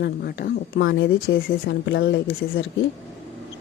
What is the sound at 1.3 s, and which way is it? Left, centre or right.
Speech, left.